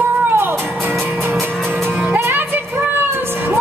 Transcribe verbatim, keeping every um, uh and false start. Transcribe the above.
World. And as it grows,